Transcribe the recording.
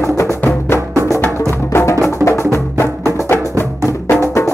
(no speech)